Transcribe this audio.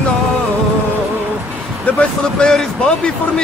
No. The best for the player is Bobby for me.